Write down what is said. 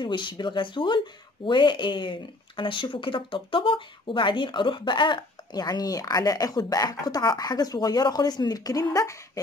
وشي بالغسول وانشفه كده بطبطبه، وبعدين أروح بقى يعني على اخد بقى قطعه حاجة صغيرة خالص من الكريم ده.